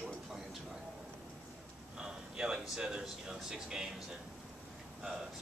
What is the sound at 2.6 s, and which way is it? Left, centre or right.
Speech, centre.